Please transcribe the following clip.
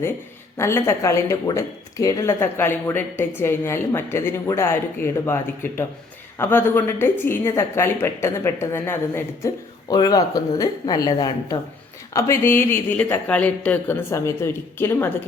നല്ല തക്കാളിന്റെ കൂടെ കേടുള്ള തക്കാളിയും കൂടെ ഇട്ട് വെച്ച് കഴിഞ്ഞാൽ മറ്റതിനും കൂടെ ആ ഒരു കേട് ബാധിക്കും കേട്ടോ. അപ്പോൾ അതുകൊണ്ടിട്ട് ചീഞ്ഞ തക്കാളി പെട്ടെന്ന് പെട്ടെന്ന് തന്നെ അതിൽ നിന്ന് എടുത്ത് ഒഴിവാക്കുന്നത് നല്ലതാണ് കേട്ടോ. അപ്പോൾ ഇതേ രീതിയിൽ തക്കാളി ഇട്ട് വെക്കുന്ന സമയത്ത് ഒരിക്കലും അത്